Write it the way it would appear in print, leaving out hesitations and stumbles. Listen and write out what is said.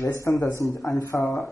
Schwestern, das sind einfach.